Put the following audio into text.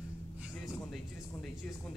Tira, esconde aí, tira, esconde aí, tira, esconde.